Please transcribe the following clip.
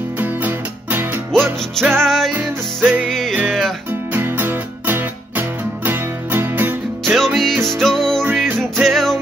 What you trying to say, yeah? Tell me stories and tell